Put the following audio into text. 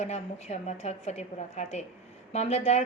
મુખ્ય મથક ફતેપુરા ખાતે મામલતદાર.